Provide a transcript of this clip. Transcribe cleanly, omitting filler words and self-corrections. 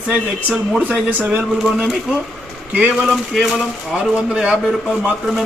Size, XL మూడు sizes అవైలబుల్గా ఉన్నాయి మీకు. కేవలం కేవలం 650 రూపాయలు మాత్రమే.